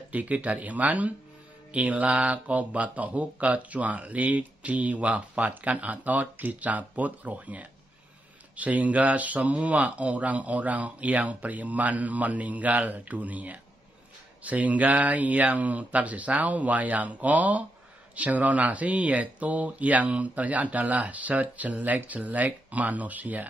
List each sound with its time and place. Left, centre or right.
0.1 s speech: right